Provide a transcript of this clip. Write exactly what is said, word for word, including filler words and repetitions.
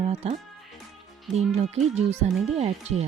తర్వాత దీనిలోకి జ్యూస్ అనేది యాడ్ చేయాలి.